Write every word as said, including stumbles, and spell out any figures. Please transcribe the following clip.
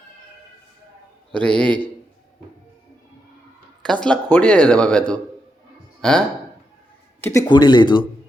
अरे, कसला खोडी आहे रे बाबा तू? हां, किती खोडील आहे तू.